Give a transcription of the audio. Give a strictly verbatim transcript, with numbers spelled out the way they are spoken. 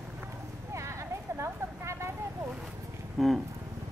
អានេះតំណងតំកើតដែរទេពូ? ហឹម។